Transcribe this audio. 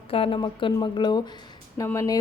ಅಕ್ಕ, ನಮ್ಮ ಅಕ್ಕನ ಮಗಳು, ನಮ್ಮ ಮನೆ.